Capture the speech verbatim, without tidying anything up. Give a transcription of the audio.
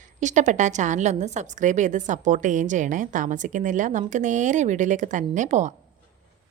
ഇഷ്ടപ്പെട്ട ചാനലൊന്ന് സബ്സ്ക്രൈബ് ചെയ്ത് സപ്പോർട്ട് ചെയ്യുകയും ചെയ്യണേ. താമസിക്കുന്നില്ല, നമുക്ക് നേരെ വീഡിയോയിലേക്ക് തന്നെ പോവാം.